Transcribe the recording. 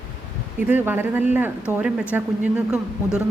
ഇത് വളരെ നല്ല തോരൻ വെച്ചാൽ കുഞ്ഞുങ്ങൾക്കും മുതിർന്ന.